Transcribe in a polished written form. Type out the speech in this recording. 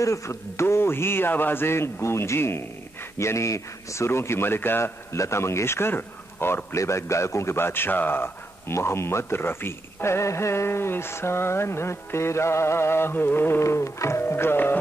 सिर्फ दो ही आवाजें गूंजी, यानी सुरों की मलिका लता मंगेशकर और प्लेबैक गायकों के बादशाह मोहम्मद रफी। एहसान तेरा होगा।